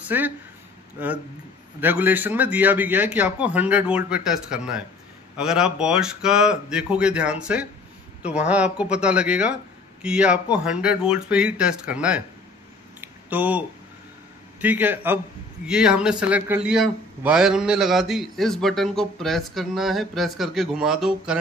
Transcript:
से रेगुलेशन में दिया भी गया है कि आपको 100 वोल्ट पे टेस्ट करना है। अगर आप बॉश का देखोगे ध्यान से तो वहाँ आपको पता लगेगा कि ये आपको 100 वोल्ट पे ही टेस्ट करना है। तो ठीक है, अब ये हमने सेलेक्ट कर लिया, वायर हमने लगा दी। इस बटन को प्रेस करना है, प्रेस करके घुमा दो। करंट।